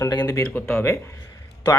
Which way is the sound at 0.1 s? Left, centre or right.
Left.